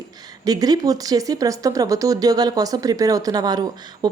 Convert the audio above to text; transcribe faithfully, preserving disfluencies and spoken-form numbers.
Degree పూర్తి చేసి ప్రస్తుతం ప్రభుత్వ ఉద్యోగాల కోసం ప్రిపేర్ అవుతున్న వారు.